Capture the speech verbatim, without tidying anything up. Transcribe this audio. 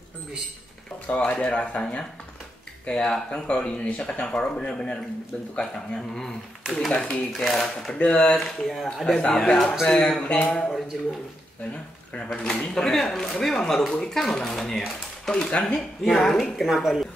Kalau ada rasanya, kayak kan kalau di Indonesia kacang koro benar-benar bentuk kacangnya. Hmm. Terus dikasih kayak rasa pedas. Iya, ada rasa apa-apa, kemudian original. Kayaknya kenapa di ini? Tapi dia, tapi emang Maruko ikan loh namanya ya. Kok ikan sih? Iya. Nah, ini kenapa nih?